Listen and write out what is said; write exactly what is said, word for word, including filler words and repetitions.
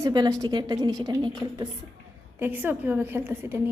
প্লাস্টিকের একটা জিনিস, এটা নিয়ে খেলতেছে। দেখছো কিভাবে খেলতেছে এটা নিয়ে?